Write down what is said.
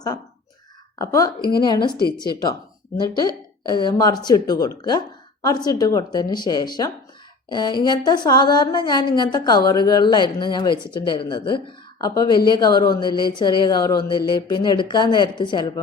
അപ്പോൾ ഇങ്ങനെയാണ് സ്റ്റിച്ച് കേട്ടോ. എന്നിട്ട് മറിച്ചിട്ട് കൊടുക്കുക. മറിച്ചിട്ട് കൊടുത്തതിന് ശേഷം ഇങ്ങനത്തെ സാധാരണ ഞാൻ ഇങ്ങനത്തെ കവറുകളിലായിരുന്നു ഞാൻ വെച്ചിട്ടുണ്ടായിരുന്നത്. അപ്പോൾ വലിയ കവർ ഒന്നില്ലേ, ചെറിയ കവർ ഒന്നില്ലേ, പിന്നെ എടുക്കാൻ നേരത്ത് ചിലപ്പം.